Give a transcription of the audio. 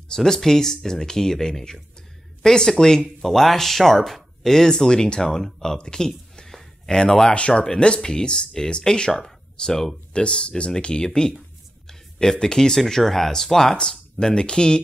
So this piece is in the key of A major. Basically, the last sharp is the leading tone of the key. And the last sharp in this piece is A sharp. So this is in the key of B. If the key signature has flats, then the key